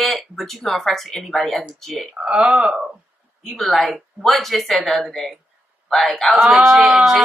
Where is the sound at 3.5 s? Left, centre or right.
Centre.